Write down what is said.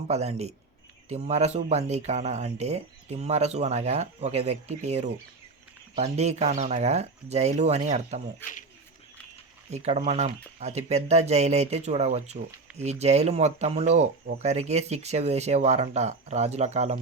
పదండి. తిమ్మరసు బందీఖానా అంటే తిమ్మరసు అనగా ఒక వ్యక్తి పేరు, బందీఖానా అనగా జైలు అని అర్థము. ఇక్కడ మనం అతిపెద్ద జైలు అయితే చూడవచ్చు. ఈ జైలు మొత్తంలో ఒకరికే శిక్ష వేసేవారంట రాజుల కాలం.